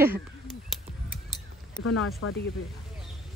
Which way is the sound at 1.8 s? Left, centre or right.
Left.